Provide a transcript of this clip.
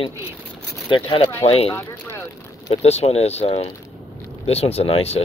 They're kind of plain, but this one is, this one's the nicest.